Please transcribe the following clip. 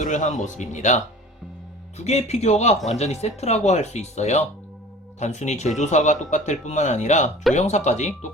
한 모습입니다. 두 개의 피규어가 완전히 세트라고 할 수 있어요. 단순히 제조사가 똑같을 뿐만 아니라 조형사까지.